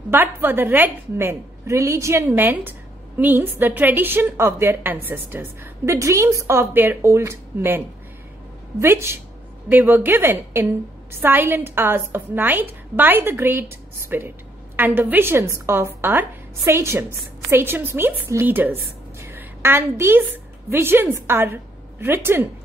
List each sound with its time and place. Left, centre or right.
0.1 s a woman's voice: right
2.2 s a woman's voice: right
9.7 s a woman's voice: right
19.1 s a sound: right
20.7 s a woman's voice: right